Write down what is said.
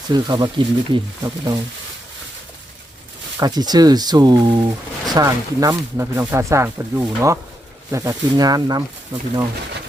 ຊື້ເຂົ້າມາกินอยู่พี่เนาะพี่น้อง ก็สิซื้อสู่สร้างกินน้ำนะพี่น้องถ้าสร้างเพิ่นอยู่เนาะ แล้วก็ทีมงานน้ำเนาะพี่น้อง